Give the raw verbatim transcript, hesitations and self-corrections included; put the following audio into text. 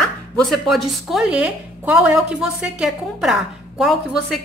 Você pode escolher qual é o que você quer comprar, qual que você